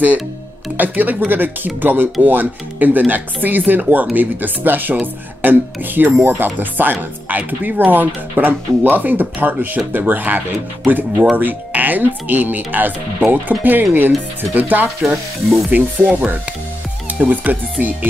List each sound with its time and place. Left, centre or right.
0.7 s speech: right
17.3 s speech: right